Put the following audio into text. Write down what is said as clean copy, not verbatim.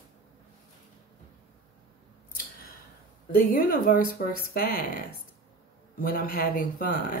The universe works fast when I'm having fun.